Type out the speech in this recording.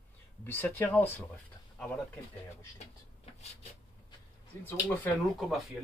Bis das hier rausläuft. Aber das kennt ihr ja bestimmt. Sind so ungefähr 0,4